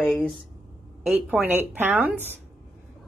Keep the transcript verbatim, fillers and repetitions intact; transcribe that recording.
Weighs eight point eight pounds.